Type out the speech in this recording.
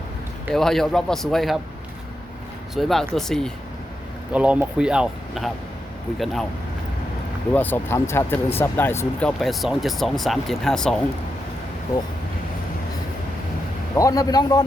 แต่ว่ายอมรับว่าสวยครับ สวยมากตัว C ก็ลองมาคุยเอานะครับ คุยกันเอา หรือว่าสอบถามชาติเจริญทรัพย์ได้ 0982723752 โอ้ ร้อนนะพี่น้องร้อน